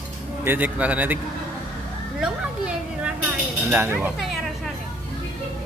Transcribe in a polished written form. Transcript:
Ya, Cik, rasanya, Cik. Belum lagi yang dirasain. Enggak, coba. Tanya rasanya.